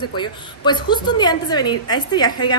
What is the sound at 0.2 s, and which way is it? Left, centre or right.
A woman's voice, centre.